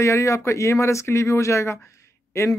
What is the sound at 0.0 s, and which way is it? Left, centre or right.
Speech, left.